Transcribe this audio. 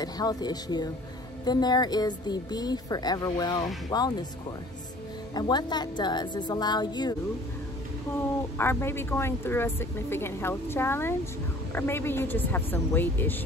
Health issue, then there is the Be Forever Well Wellness course. And what that does is allow you who are maybe going through a significant health challenge, or maybe you just have some weight issues.